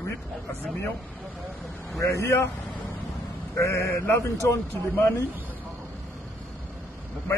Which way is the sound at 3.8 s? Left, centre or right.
Left.